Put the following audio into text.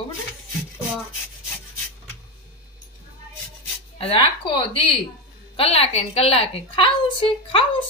આખો દી કલાકે ને કલાકે ખાવું છે, ખાવું.